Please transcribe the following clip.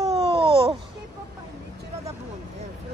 Che papà c'era da buono.